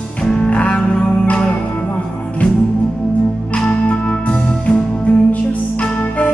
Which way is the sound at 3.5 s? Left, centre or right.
Left.